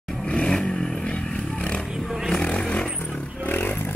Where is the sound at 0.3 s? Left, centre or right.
Centre.